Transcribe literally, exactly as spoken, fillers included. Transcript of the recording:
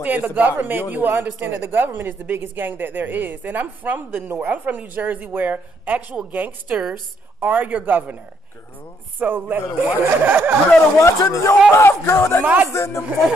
Understand the government, you will understand that the government is the biggest gang that there is. And I'm from the north. I'm from New Jersey, where actual gangsters are your governor. Girl. So let you better watch it. You better watch it in your mouth, girl. They gonna send them.